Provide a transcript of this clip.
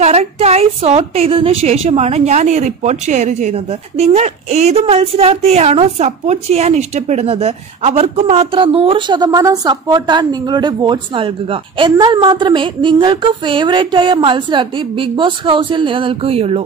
കറക്റ്റായി സോർട്ട് ചെയ്തതിനു ശേഷമാണ് ഞാൻ ഈ റിപ്പോർട്ട് ഷെയർ ചെയ്യുന്നത്. നിങ്ങൾ ഏത് മത്സരാർത്ഥിയാണോ സപ്പോർട്ട് ചെയ്യാൻ ഇഷ്ടപ്പെടുന്നത് അവർക്ക് മാത്രം 100% സപ്പോർട്ടാണ് നിങ്ങളുടെ വോട്ട്സ് നൽകുക. എന്നാൽ മാത്രമേ നിങ്ങൾക്ക് ഫേവറേറ്റായ മത്സരാർത്ഥി ബിഗ് ബോസ് ഹൗസിൽ നിലനിൽക്കുകയുള്ളൂ.